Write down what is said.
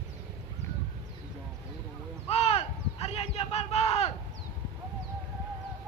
Bal! Aryan Jambal, bal!